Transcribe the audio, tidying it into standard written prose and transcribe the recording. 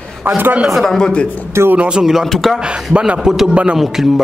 En tout cas, napesa bambote. Te, oyo naosongelo. En tout cas, bana poto, bana mokili.